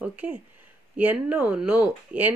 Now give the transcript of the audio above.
Okay, NO no.